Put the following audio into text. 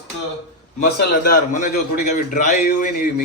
મસાલેદાર. મને જો થોડીક આવી ડ્રાય હોય ને એવી.